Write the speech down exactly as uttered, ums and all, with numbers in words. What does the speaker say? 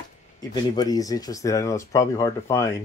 If anybody is interested, I know it's probably hard to find.